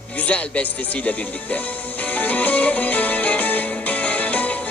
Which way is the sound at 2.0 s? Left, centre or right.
Left.